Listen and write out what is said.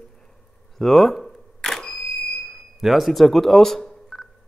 So. Ja, sieht sehr gut aus.